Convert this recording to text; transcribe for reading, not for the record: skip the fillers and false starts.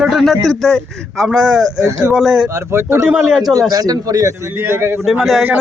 নেতৃত্বে আমরা কি বলে পুটিমালিয়ায় চলে আসছি। পুটিমালিয়া এখানে।